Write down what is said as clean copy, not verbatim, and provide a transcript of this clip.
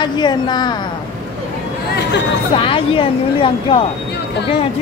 眼呐！傻眼，你们两个！我跟你讲。